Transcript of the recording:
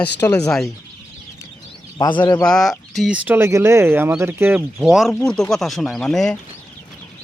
স্টলে যাই, বাজারে বা টি স্টলে গেলে আমাদেরকে ভরপুর তো কথা শোনায়, মানে।